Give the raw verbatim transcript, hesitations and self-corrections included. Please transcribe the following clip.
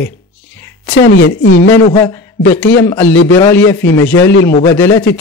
ثانيا، إيمانها بقيم الليبرالية في مجال المبادلات.